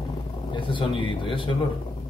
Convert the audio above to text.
Ese sonidito y ese olor.